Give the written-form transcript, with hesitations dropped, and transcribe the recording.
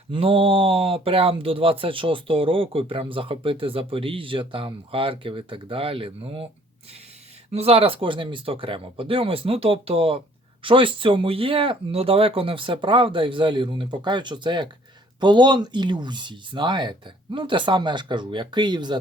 Но прям до 26-го року, прям захопити Запоріжжя, там, Харків і так далі. Ну, зараз кожне місто окремо. Подивимось. Ну, тобто, щось в цьому є, але далеко не все правда, і взагалі руни покажуть, що це як полон ілюзій, знаєте. Ну, те саме я ж кажу, як Київ за.